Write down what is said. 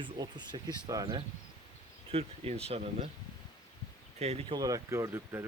138 tane Türk insanını tehlike olarak gördükleri.